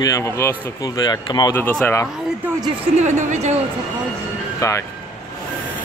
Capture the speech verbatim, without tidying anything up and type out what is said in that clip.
Po prostu, kurde, jak kamałdę do sera. Ale to dziewczyny będą wiedziały, o co chodzi. Tak.